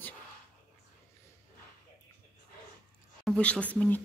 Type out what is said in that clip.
Вышла с маникюра.